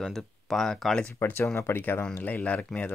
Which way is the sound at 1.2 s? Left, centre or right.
Left.